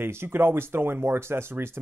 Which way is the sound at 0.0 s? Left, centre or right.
Right.